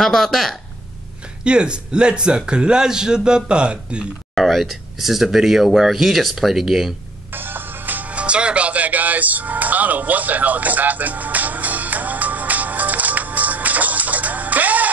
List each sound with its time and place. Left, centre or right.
0.0 s speech: centre
1.4 s a man's voice: centre
4.4 s speech: centre
7.3 s music: right